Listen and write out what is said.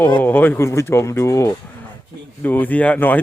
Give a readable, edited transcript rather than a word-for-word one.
คุณผู้ชมดู ดูสิฮะน้อย